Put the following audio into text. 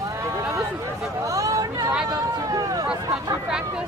Now this is ridiculous. We drive up to cross country practice.